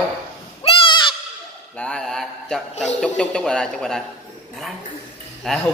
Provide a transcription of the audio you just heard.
Lại lại, cho chút chút chút vào đây, chút vào đây. Lại. Lại.